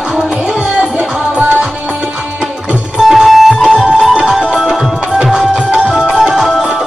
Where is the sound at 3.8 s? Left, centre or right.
Centre.